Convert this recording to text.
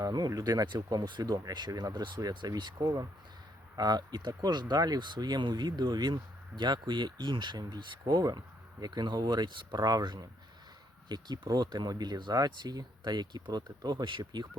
Ну, людина цілком усвідомлює, що він адресує це військовим. І також далі в своєму відео він дякує іншим військовим, як він говорить, справжнім, які проти мобілізації та які проти того, щоб їх